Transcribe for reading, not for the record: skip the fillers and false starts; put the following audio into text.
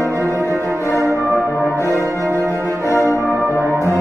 (no speech)